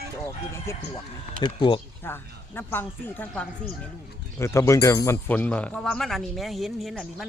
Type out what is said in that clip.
จะออกอยู่ในเห็ดปวกนะ เห็ดปวก จ้ะ น้ำฟังซี่ ทั้งฟังซี่แม่ลูก เออ ถ้าเบิ่งแต่มันฝนมา เพราะว่ามันอันนี้แม่ เห็นอันนี้มัน